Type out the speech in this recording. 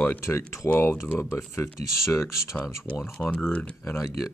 I take 12 divided by 56 times 100, and I get